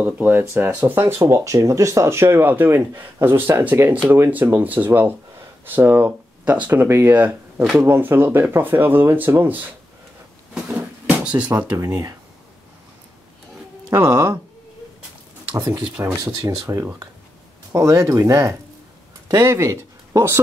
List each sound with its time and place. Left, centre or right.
0.0 s speech: right
1.2 s speech: right
10.5 s drawer open or close: centre
13.8 s speech: right
14.1 s speech: right
16.0 s speech: right
16.4 s speech: right